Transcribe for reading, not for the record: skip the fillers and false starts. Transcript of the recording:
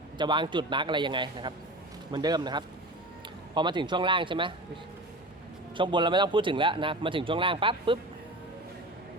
จะวางจุด mark อะไรยังไงนะครับ เหมือนเดิมนะครับ พอมาถึงช่วงล่างใช่ไหม ช่วงบนเราไม่ต้องพูดถึงแล้วนะมาถึงช่วงล่างปั๊บปุ๊บ